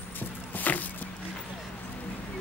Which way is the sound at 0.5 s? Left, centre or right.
Left.